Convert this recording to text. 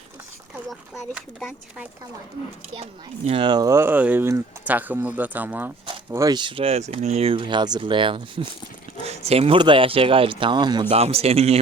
Şu tabakları şuradan çıkartamadım. Dükkan var. Ya o evin takımı da tamam. Vay şuraya senin evi bir hazırlayalım. Sen burada yaşa gayrı, tamam mı? Dam senin.